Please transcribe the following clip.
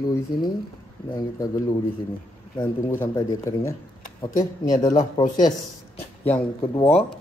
Glue di sini dan kita glue di sini. Dan tunggu sampai dia kering ya. Okey, ini adalah proses yang kedua.